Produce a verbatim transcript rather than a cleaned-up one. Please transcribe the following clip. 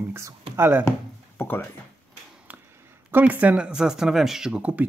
Komiksu, ale po kolei. Komiks ten, zastanawiałem się, czy go kupić.